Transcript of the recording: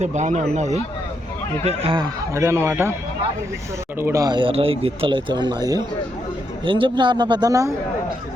బాగానే ఉన్నది. ఓకే, అదే అనమాట. ఇక్కడ కూడా ఎర్ర గిత్తలు అయితే ఉన్నాయి. ఏం చెప్పినారు నా పెద్దన్న?